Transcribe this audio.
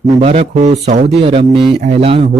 मुबारक हो, सऊदी अरब में ऐलान हो।